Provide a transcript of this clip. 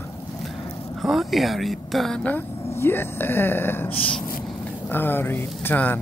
Hi, Aritana. Yes. Aritana.